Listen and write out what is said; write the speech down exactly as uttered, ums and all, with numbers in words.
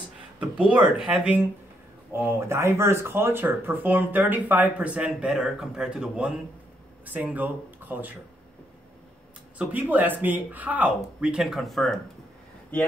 The board having uh, diverse culture performed thirty-five percent better compared to the one single culture. So people ask me how we can confirm. The